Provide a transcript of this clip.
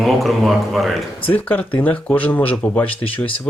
Мокрому акварель. В цих картинах кожен може побачити щось.